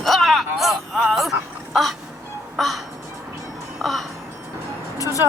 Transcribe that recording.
조절.